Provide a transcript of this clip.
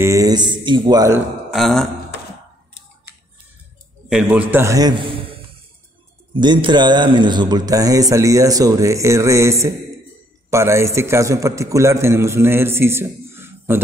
Es igual a el voltaje de entrada menos el voltaje de salida sobre RS. Para este caso en particular tenemos un ejercicio. Nos